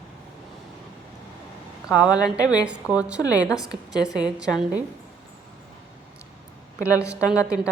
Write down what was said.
కావాలంటే వేసుకోవచ్చు, లేదా స్కిప్ చేసేయచ్చండి. పిల్లలు ఇష్టంగా తింటారు.